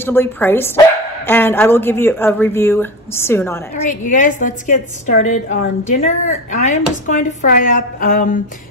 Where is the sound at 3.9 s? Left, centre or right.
Left.